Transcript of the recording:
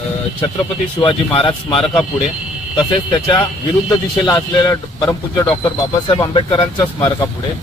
छत्रपती शिवाजी महाराज स्मारकापुढे तसेच त्याच्या विरुद्ध दिशेला असलेल्या परमपूज्य डॉक्टर बाबासाहेब आंबेडकरांच्या स्मारकापुढे.